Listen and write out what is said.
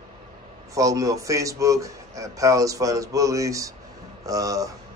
Follow me on Facebook at Palace Finest Bullies.